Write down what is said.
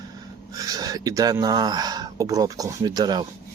Іде на обробку від дерев.